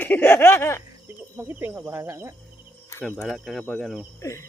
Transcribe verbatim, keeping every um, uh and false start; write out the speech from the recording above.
Di ba, Magiting ha, bahala nga. Bahala ka kapag ano.